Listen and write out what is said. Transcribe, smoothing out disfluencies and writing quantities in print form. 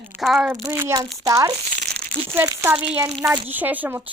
Car Brilliant Stars i przedstawię je na dzisiejszym odcinku.